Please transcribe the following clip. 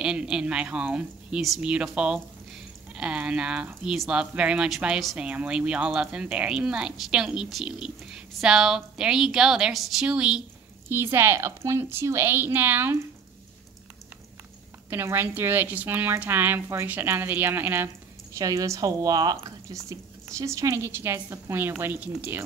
In my home. He's beautiful, and he's loved very much by his family. We all love him very much, don't we, Chewy? So there you go. There's Chewy. He's at a 0.28 now. Gonna run through it just one more time before we shut down the video. I'm not gonna show you his whole walk, just trying to get you guys to the point of what he can do.